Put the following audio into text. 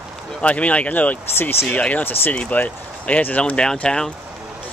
Like, I mean, like, I know, like, city, like, I know it's a city, but it has its own downtown.